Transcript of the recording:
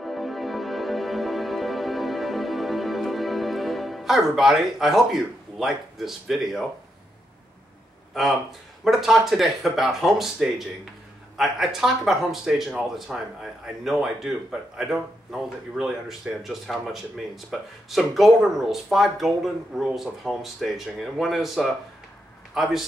Hi everybody, I hope you like this video. I'm going to talk today about homestaging. I talk about homestaging all the time. I know I do, but I don't know that you really understand just how much it means. But some golden rules, 5 golden rules of homestaging. And one is obviously